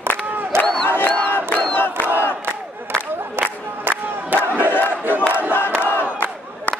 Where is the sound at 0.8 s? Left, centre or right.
Left.